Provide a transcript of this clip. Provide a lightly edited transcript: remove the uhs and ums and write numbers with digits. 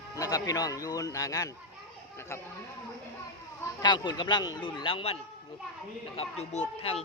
นะครับ พี่น้องอยู่หน้างาน นะครับ ทางผลกำลังลุ่นรางวัลอยู่นะครับอยู่บูธทาง